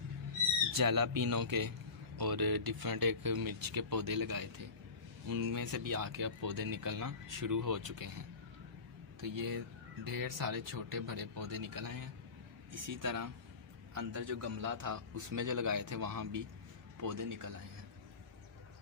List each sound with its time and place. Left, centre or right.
0.7 s speech: right
9.2 s speech: right